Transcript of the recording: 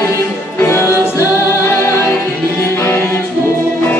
Глаза его.